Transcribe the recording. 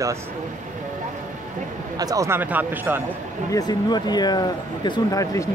Das? Als Ausnahmetatbestand. Wir sind nur die gesundheitlichen